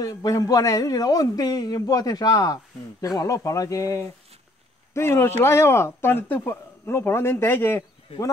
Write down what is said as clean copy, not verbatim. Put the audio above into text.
Puas yog npua ne, ib ntsis ua nti npua thiaj sab. Ces kuv mam lauj phom los ces twb yog luag tsis laib thiab, tog twb lauj phom no ntev ntev ces kuv.